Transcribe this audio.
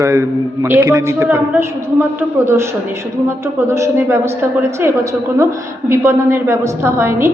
মানে কিনে নিতে পারে? আমরা শুধুমাত্র প্রদর্শনীর ব্যবস্থা করেছি। এবছর কোনো বিপণনের ব্যবস্থা হয়নি।